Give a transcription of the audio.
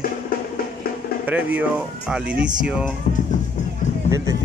Previo al inicio del desfile.